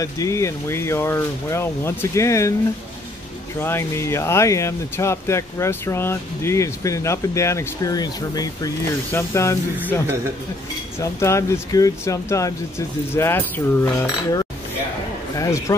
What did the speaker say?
D, and we are, well, once again, trying the I Am the Topdeck restaurant. D, it's been an up and down experience for me for years. Sometimes it's good, sometimes it's a disaster. As